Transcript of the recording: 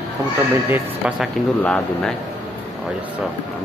Como também tem esse espaço aqui no lado, né? Olha só.